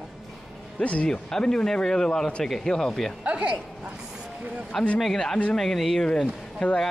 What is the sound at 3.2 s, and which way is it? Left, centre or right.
Speech, right.